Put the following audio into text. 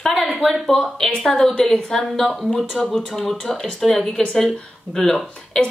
Para el cuerpo he estado utilizando mucho, mucho, mucho esto de aquí, que es el Glow. Es